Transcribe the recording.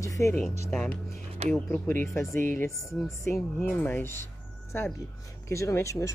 Diferente, tá? Eu procurei fazer ele assim, sem rimas, sabe? Porque geralmente meus